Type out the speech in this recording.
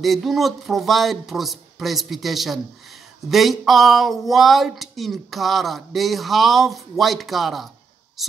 They do not provide precipitation. They are white in color. They have white color.